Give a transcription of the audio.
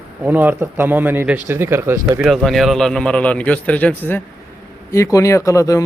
Onu artık tamamen iyileştirdik arkadaşlar. Birazdan yaralarını maralarını göstereceğim size. İlk onu yakaladığım.